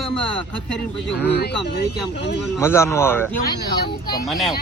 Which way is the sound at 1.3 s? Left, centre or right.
Left.